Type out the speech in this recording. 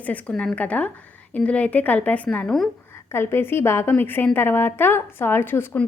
చేసేసుకున్నాను కదా, ఇందులో అయితే కలిపేస్తున్నాను. కలిపేసి బాగా మిక్స్ అయిన తర్వాత సాల్ట్ చూసుకుంటే.